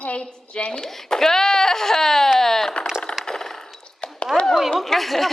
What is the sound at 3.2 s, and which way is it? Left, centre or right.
Coin, centre.